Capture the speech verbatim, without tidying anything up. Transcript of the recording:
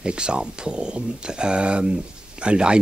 Example. Um, and I